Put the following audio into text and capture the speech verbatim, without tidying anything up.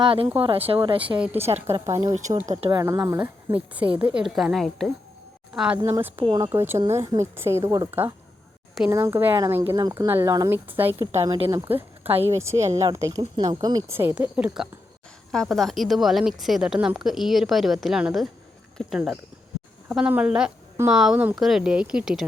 ആദ്യം കുറേശ്ശെ കുറേശ്ശെയായിട്ട് ശർക്കരപ്പാനി ഒഴിച്ച് കൊടുത്തിട്ട് വേണം നമ്മൾ മിക്സ് ചെയ്ത് എടുക്കാനായിട്ട്. ആദ്യം നമ്മൾ സ്പൂണൊക്കെ വെച്ചൊന്ന് മിക്സ് ചെയ്ത് കൊടുക്കുക. പിന്നെ നമുക്ക് വേണമെങ്കിൽ നമുക്ക് നല്ലോണം മിക്സായി കിട്ടാൻ വേണ്ടി നമുക്ക് കൈ വെച്ച് എല്ലായിടത്തേക്കും നമുക്ക് മിക്സ് ചെയ്ത് എടുക്കാം. അപ്പോൾ ദാ ഇതുപോലെ മിക്സ് ചെയ്തിട്ട് നമുക്ക് ഈ ഒരു പരുവത്തിലാണിത് കിട്ടേണ്ടത്. അപ്പോൾ നമ്മളുടെ മാവ് നമുക്ക് റെഡിയായി കിട്ടിയിട്ടുണ്ട്.